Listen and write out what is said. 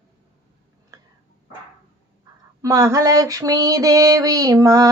Mahalakshmidevi.